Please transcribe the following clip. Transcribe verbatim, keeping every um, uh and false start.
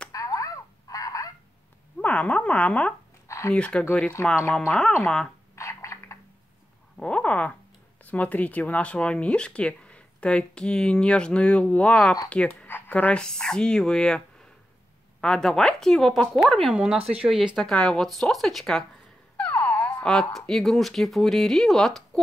Мама, мама. Мишка говорит: мама, мама. О, смотрите, у нашего Мишки такие нежные лапки, красивые. А давайте его покормим. У нас еще есть такая вот сосочка от игрушки Фуририл, от